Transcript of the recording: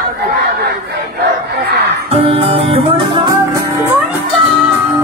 Good morning, Lord. Good morning,